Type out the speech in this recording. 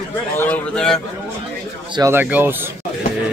All over there. See how that goes.